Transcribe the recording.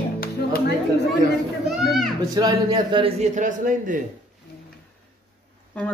Bu chiroyli niyatlaringizni yetirasizlar endi.